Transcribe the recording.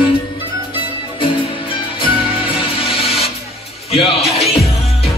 Yeah.